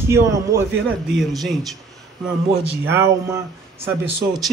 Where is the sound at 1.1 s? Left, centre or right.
Centre.